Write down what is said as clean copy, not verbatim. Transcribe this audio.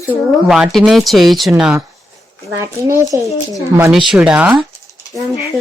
వాటినే చేయుచున్న వాటినే చేయుచున్న మనుష్యుడా. మనుషుడా.